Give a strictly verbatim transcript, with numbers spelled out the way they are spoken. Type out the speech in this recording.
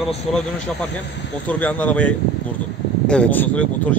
Araba sola dönüş yaparken motor bir anda arabaya vurdu. Evet. Ondan sonra motor.